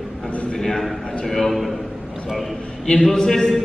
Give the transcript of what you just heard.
Antes tenía HBO, pero pasó algo. Y entonces.